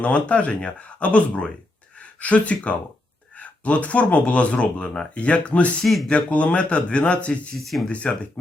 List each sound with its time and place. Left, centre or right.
0.0 s speech: left
5.8 s speech: centre
6.1 s speech: left
7.5 s speech: centre
7.9 s speech: left